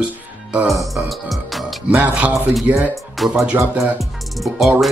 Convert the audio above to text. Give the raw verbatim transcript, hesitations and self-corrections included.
Uh, uh, uh, uh, Math Hoffa yet, or if I dropped that already.